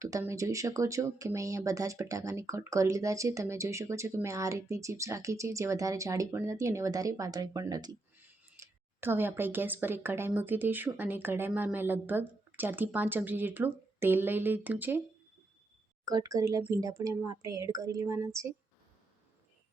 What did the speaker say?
તો તમે જોઈ શકો છો કે મેં અહીંયા બધા જ બટાકાને કટ કરી લીધા છે. તમે જોઈ શકો છો કે મેં આ રીતની ચિપ્સ રાખી છે, જે વધારે જાડી પણ નથી અને વધારે પાતળી પણ નથી. તો હવે આપણે ગેસ પર એક કઢાઈ મૂકી દઈશું અને કઢાઈમાં મેં લગભગ 4થી 5 ચમચી જેટલું તેલ લઈ લીધું છે. કટ કરેલા ભીંડા પણ એમાં આપણે એડ કરી લેવાના છે.